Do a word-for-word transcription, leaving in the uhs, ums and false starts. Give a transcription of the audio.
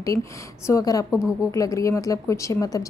सो अगर आपको भूख भूख लग रही है, मतलब कुछ मतलब।